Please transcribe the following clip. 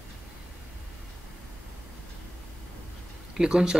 Click on